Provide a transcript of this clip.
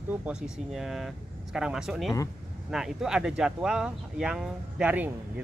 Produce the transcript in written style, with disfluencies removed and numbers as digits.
Itu posisinya sekarang masuk nih. Nah, itu ada jadwal yang daring.